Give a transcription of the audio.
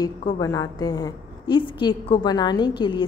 Cake को बनाते हैं। इस केक को बनाने के लिए।